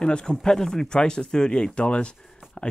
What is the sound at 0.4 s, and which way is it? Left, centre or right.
Speech, centre.